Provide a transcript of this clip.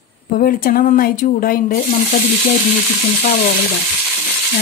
ഇപ്പോൾ വെളിച്ചെണ്ണ നന്നായി ചൂടായിട്ടുണ്ട്. നമുക്കതിലേക്ക് അരിഞ്ഞു വെച്ചിരിക്കുന്ന സവോള ഇടാം.